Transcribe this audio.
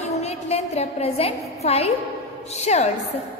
Unit length represent 5 shirts.